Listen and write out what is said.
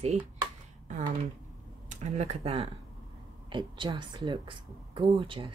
And look at that. It just looks gorgeous.